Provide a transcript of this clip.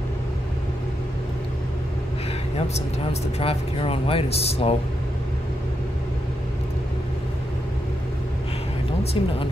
Yep, sometimes the traffic here on Whyte is slow. I don't seem to